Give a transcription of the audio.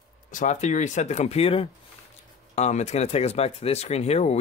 So after you reset the computer, it's going to take us back to this screen here where